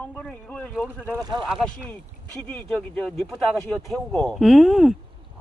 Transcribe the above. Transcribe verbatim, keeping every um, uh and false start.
온 거는 이거 여기서 내가 다 아가씨 피디 저기 저 리포터 아가씨 여 태우고. 음.